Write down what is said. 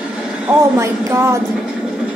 Oh my God.